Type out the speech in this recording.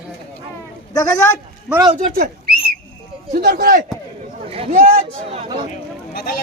দেখা যাক, মারাও জোরছে, সুন্দর করে।